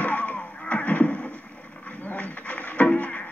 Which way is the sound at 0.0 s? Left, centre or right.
Left.